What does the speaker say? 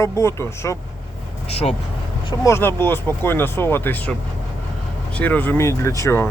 Роботу, щоб можна було спокійно соватись, щоб всі розуміють, для чого.